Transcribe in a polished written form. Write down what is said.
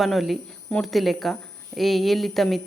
ಪನೊಲಿ ಮೂರ್ತಿ ಲೆಕ ಈ ಎಲಿತ ಮಿತ್ತ್.